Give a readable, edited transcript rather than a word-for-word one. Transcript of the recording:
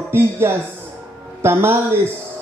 Tortillas, tamales.